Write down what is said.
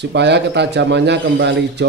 Supaya ketajamannya kembali.